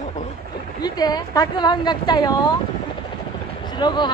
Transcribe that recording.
見て、たくまんが来たよ。白ご飯。